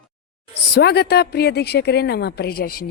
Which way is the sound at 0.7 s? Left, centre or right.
Left.